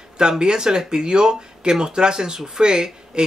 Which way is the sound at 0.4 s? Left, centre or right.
Right.